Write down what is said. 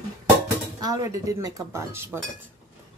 I already did make a batch, but